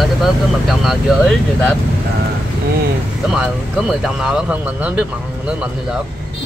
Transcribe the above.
Cho tới cái một chồng nào vừa ý vừa đẹp. Đúng rồi, có người chồng nào bản thân mình nó biết mặt nơi mình thì được.